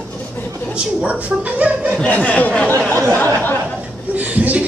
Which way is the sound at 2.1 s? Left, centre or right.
Left.